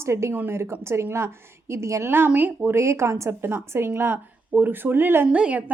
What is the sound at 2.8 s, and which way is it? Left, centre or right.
A woman's voice, right.